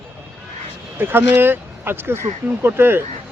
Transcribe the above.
এখানে আজকে সুপ্রিম কোর্টে।